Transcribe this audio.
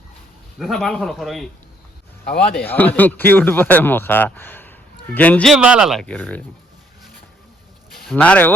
দেখা ভালো করো করো। হাওয়া দে, হাওয়া দে। কিউট বয় মখা গেঞ্জি ভালো লাগে রে। না রে।